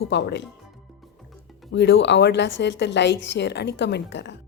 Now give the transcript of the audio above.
खूप आवडेल. व्हिडिओ आवडला असेल तर लाईक, शेअर आणि कमेंट करा.